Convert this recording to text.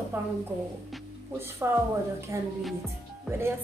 Up and go. Push forward, you can do it. Whether you're